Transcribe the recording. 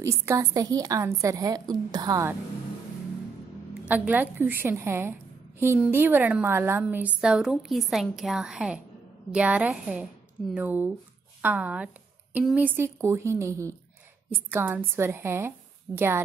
इसका सही आंसर है उद्धार। अगला क्वेश्चन है, हिंदी वर्णमाला में स्वरों की संख्या है 11 है, 9, 8, इनमें से कोई नहीं। इसका आंसर है 11।